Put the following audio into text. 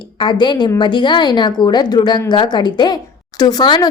అదే నెమ్మదిగా అయినా కూడా దృఢంగా కడితే తుఫాను.